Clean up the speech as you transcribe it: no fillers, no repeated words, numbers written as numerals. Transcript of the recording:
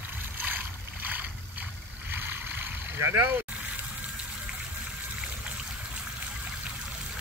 قعدوا.